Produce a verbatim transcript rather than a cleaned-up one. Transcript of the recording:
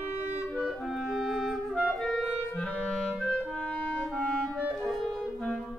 (no speech)